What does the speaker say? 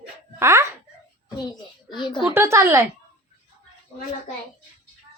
हा, कुठं चाललाय? मला काय?